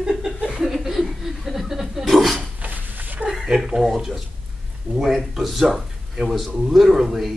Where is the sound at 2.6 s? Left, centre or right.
Right.